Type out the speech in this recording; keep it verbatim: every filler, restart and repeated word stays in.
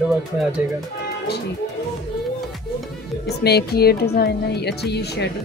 Work में आ जाएगा। ठीक, इसमें एक ये डिज़ाइन है। अच्छा, ये शेडो।